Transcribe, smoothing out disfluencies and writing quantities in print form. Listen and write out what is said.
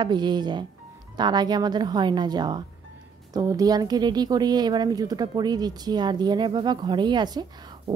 বেজেই যায়, তার আগে আমাদের হয় না যাওয়া। তো দিয়ানকে রেডি করিয়ে এবার আমি জুতোটা পরিয়ে দিচ্ছি। আর দিয়ানের বাবা ঘরেই আছে, ও।